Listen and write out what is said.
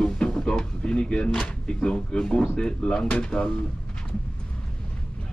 Burgdorf, Winigen, Exon-Busse, Langenthal.